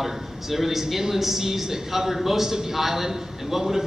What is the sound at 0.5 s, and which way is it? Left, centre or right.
A man's voice, centre.